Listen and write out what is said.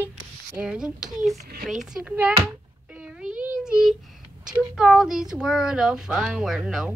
Here are the keys, basic round, very easy to Baldi's world of fun where no.